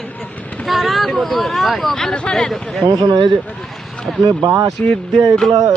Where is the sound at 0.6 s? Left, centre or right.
Centre.